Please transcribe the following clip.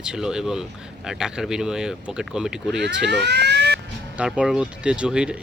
ছিল এবং টাকার বিনিময়ে পকেট কমিটি করিয়েছিল। তার পরবর্তীতে জহির।